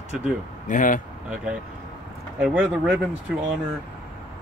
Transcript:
To do. Uh-huh. Okay. I wear the ribbons to honor.